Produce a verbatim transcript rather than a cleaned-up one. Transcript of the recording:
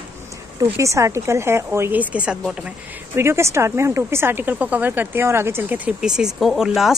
To piece article है और ये इसके साथ बॉटम है। वीडियो के स्टार्ट में हम to piece article को कवर करते हैं और आगे चल के थ्री पीसेस को और लास्ट।